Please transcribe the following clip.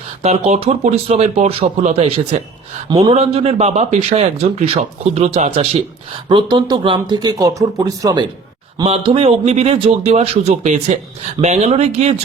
তার কঠোর পরিশ্রমের পর সফলতা এসেছে। মনোরঞ্জনের বাবা পেশায় একজন কৃষক, ক্ষুদ্র চা চাষি। প্রত্যন্ত গ্রাম থেকে কঠোর পরিশ্রমের মাধ্যমে অগ্নিবীরে যোগ দেওয়ার সুযোগ পেয়েছে। ব্যাঙ্গালোরে গিয়ে।